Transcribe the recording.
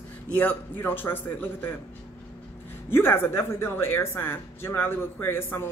Yep, you don't trust it. Look at that. You guys are definitely dealing with air sign. Gemini, Libra, Aquarius, Sun, Moon,